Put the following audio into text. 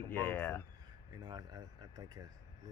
Yeah. And, you know, I think a